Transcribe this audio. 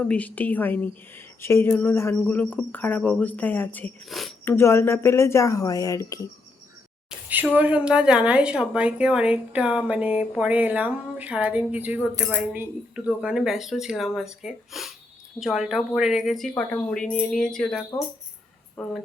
বৃষ্টিই হয়নি, সেই জন্য ধানগুলো খুব খারাপ অবস্থায় আছে। জল না পেলে যা হয় আর কি। শুভ সন্ধ্যা জানাই সবাইকে। অনেকটা মানে পরে এলাম, সারাদিন কিছুই করতে পারিনি, একটু দোকানে ব্যস্ত ছিলাম আজকে। জলটাও ভরে রেখেছি, কটা মুড়ি নিয়ে নিয়েছি দেখো।